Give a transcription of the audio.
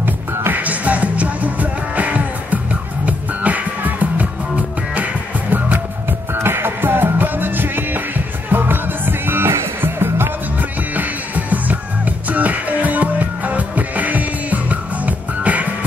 Just like a dragonfly, I fly above the trees, over the seas, in all degrees, to anywhere I please.